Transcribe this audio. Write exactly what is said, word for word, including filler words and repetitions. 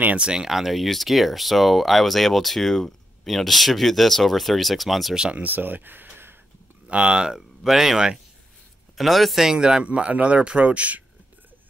Financing on their used gear. So I was able to, you know, distribute this over thirty-six months or something silly. Uh, but anyway, another thing that I'm, another approach.